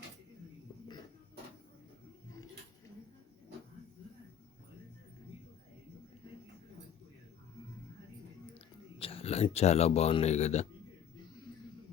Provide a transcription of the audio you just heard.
చాలా చాలా బాగున్నాయి కదా.